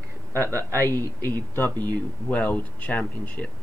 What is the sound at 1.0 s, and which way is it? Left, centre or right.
Speech, left.